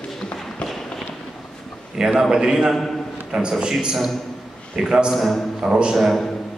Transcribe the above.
И она балерина, танцовщица, прекрасная, хорошая.